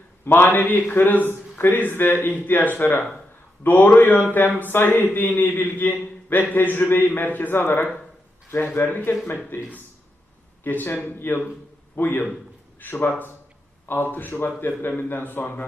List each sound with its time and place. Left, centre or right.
0.3 s speech: left
10.6 s speech: left